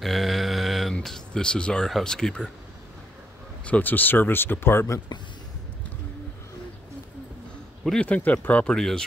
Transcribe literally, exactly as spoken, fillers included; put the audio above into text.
And this is our housekeeper. So it's a service department. What do you think that property is?